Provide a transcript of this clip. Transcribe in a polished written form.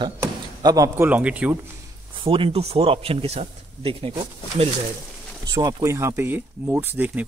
अब आपको longitude 4x4 option के साथ देखने को मिल जाएगा। सो आपको यहाँ पे ये मोड्स देखने को।